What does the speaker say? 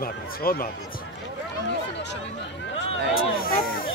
Odmah Abric, odmah Abric.